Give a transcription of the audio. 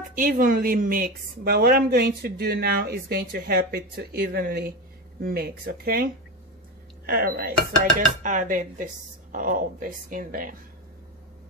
Evenly mixed, but what I'm going to do now is going to help it to evenly mix, okay? All right, so I just added this, all this in there.